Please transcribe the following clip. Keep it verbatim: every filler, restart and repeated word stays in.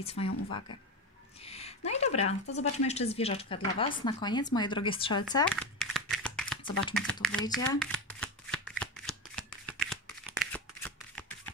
Swoją uwagę. No i dobra, to zobaczmy jeszcze zwierzaczka dla Was na koniec, moje drogie strzelce. Zobaczmy, co tu wyjdzie.